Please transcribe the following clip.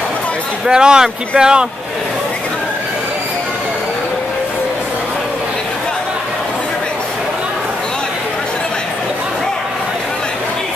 Keep that arm, keep that arm.